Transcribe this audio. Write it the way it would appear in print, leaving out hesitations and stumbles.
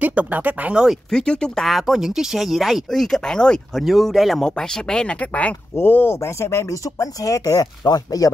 Tiếp tục nào các bạn ơi, phía trước chúng ta có những chiếc xe gì đây? Ý các bạn ơi, hình như đây là một bạn xe ben nè các bạn. Ồ, bạn xe ben bị xúc bánh xe kìa. Rồi bây giờ.